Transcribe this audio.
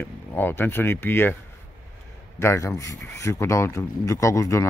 O, ten co nie pije, daj tam szybko do kogoś do nas.